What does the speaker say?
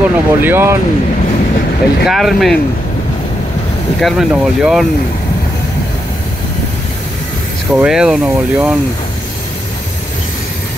Nuevo León, El Carmen Nuevo León, Escobedo, Nuevo León.